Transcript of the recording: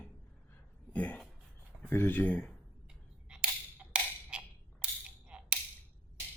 예, 여기서 이제.